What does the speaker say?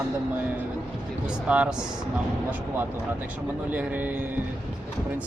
Командами типу Stars нам важкувато грати. Якщо минулі гри, в принципі,